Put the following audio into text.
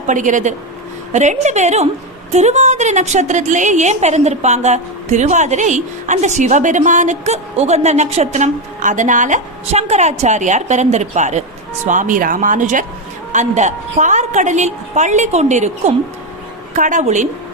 படுகிறது. ரெண்டு பேரும் திருவாதிரை நட்சத்திரத்திலேயே ஏன் பிறந்திருப்பாங்க? திருவாதிரை அந்த சிவபெருமானுக்கு உகந்த நட்சத்திரம். அதனால சங்கராச்சாரியார் பிறந்திருப்பாரு. சுவாமி ராமானுஜர் அந்த பாற்கடலில் பள்ளி கொண்டிருக்கும் கடவுளின்